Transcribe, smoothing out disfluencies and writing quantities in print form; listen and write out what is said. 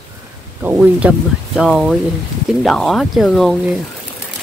Còn nguyên chùm rồi. Trời ơi, chín đỏ chưa ngon nha.